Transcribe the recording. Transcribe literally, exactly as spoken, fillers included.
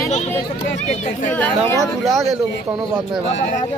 सामान भुला गए लोग, कोनो बात नहीं।